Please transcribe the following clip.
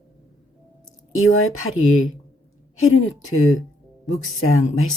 2월 8일 헤른후트 묵상 말씀.